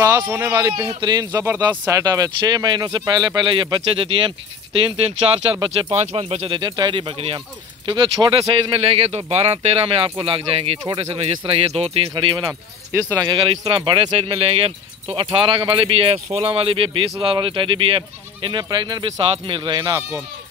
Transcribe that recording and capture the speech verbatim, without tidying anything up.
Cross होने वाली बेहतरीन ज़बरदस्त सेटअप है। छः महीनों से पहले पहले ये बच्चे देती हैं, तीन तीन चार चार बच्चे, पाँच पाँच बच्चे देती हैं टैडी बकरियाँ। क्योंकि छोटे साइज़ में लेंगे तो बारह तेरह में आपको लग जाएंगी छोटे साइज़ में। जिस तरह ये दो तीन खड़ी है ना, इस तरह के। अगर इस तरह बड़े साइज़ में लेंगे तो अठारह वाली भी है, सोलह वाली भी है, बीस हज़ार वाली टैडी भी है। इनमें प्रेगनेंट भी साथ मिल रहे हैं ना आपको।